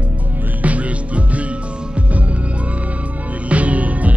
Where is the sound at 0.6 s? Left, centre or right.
Right.